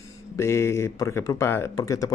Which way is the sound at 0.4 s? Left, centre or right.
Centre.